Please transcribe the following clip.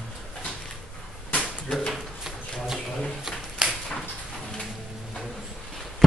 Yep. That's right.